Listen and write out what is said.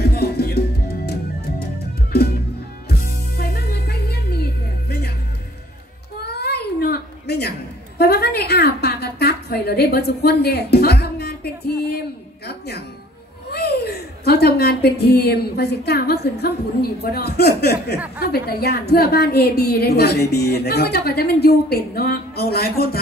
ก็ผิด ข่อยมาเงินไปเฮียนนี่แท้ ไม่หยัง โอ้ยเนาะ ไม่หยัง ข่อยว่าคันได้อ้าปากกะกัดข่อยแล้วได้เบิดทุกคนเด้ เขาทำงานเป็นทีม กัดหยัง เขาทำงานเป็นทีม ข่อยสิกล้ามาขึ้นคำผุนอีกบ่เนาะ ถ้าเป็นตาย้าน เพื่อบ้าน AB เลย เพื่อบ้าน AB นะครับ เอาเจ้าก็จะมันอยู่เป็นเนาะ เอาหลายคนถ